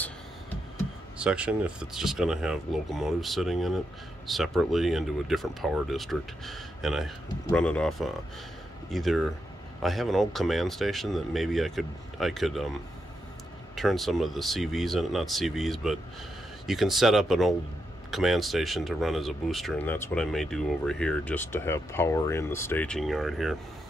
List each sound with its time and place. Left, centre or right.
1.1 s speech: centre
13.7 s speech: centre